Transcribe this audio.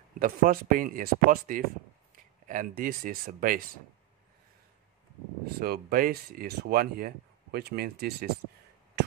The first pin is positive and this is a base. So base is 1 here, which means this is